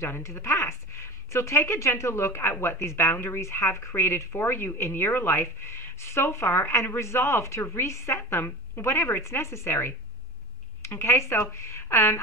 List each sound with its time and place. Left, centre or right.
0.0 s speech: left